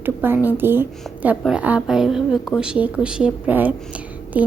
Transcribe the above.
একটু পানি দিই, তারপর আবার এভাবে কষিয়ে কষিয়ে প্রায় 3।